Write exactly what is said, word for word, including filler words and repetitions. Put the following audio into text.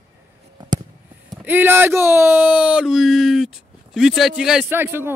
Il a goal huit huit sept, il reste cinq secondes.